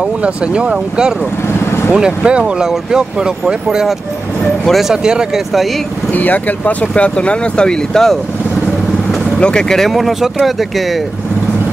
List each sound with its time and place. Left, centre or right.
0.2 s speech: right
6.1 s speech: left; by 8.2 s centre
9.4 s speech: centre